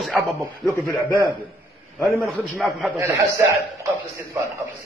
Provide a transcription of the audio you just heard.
لكن في العباد أنا ما نخدمش معاكم حتى. الحاج سعد بقى في الاستثمار، بقى في.